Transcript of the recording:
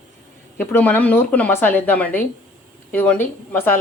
ఇప్పుడు మనం నూరుకున్న మసాలా వేద్దామండి. ఇదిగోండి మసాలా.